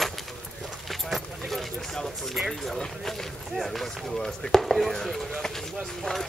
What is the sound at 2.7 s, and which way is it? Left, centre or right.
Run, centre.